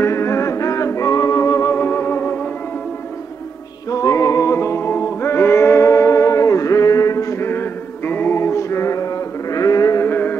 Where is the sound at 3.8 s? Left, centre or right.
Left.